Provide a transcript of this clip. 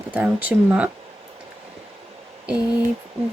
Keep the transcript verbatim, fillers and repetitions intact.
Pytają, czy ma. I.